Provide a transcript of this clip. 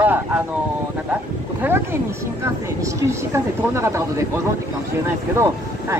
なんだ、佐賀県に新幹線、西九州新幹線通らなかったことでご存知かもしれないですけど、はい。